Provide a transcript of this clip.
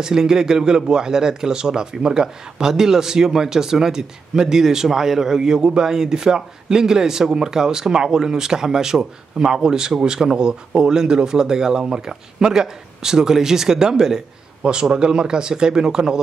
Lenglet galabgalab waa xilaareedka lasoo dhaafay. Marka haddii la siiyo Manchester United ma diidayso, maxaa yeele waxay iyagu u baahan yihiin difaac. Lenglet isagu markaa iska macquul inuu iska xamaasho, macquul isagu iska noqdo oo Lindelof la dagaalamo. Marka sidoo kale heshiiska Dembele waa suuragal markaasi qayb inuu ka noqdo.